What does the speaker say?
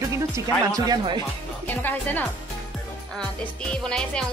এইটো কিন্তু chicken Manchurian হয়। কেনেকুৱা হৈছে ন? টেষ্টি বনাই আছে।